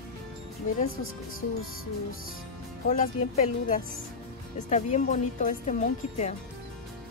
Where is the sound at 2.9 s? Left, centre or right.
Left.